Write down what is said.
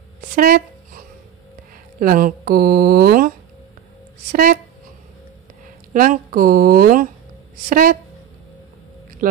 Sret, lengkung, sret, lengkung, sret.